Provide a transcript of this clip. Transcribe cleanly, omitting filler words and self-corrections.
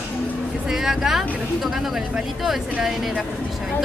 Que se ve acá, que lo estoy tocando con el palito, es el ADN de la frutilla.